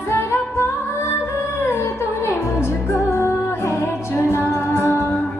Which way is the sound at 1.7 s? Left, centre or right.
Left.